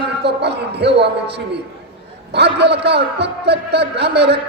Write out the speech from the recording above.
কপালি ঢেউ আমি চিনি। ভাটি এলাকার প্রত্যেকটা গ্রামের।